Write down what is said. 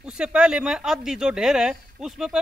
उससे पहले मैं आधी जो ढेर है उसमें।